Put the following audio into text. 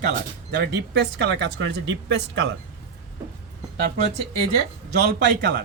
Colour, যারা deep paste colour কাজ করেন, হচ্ছে deep paste colour. তারপর হচ্ছে এই যে জলপাই কালার।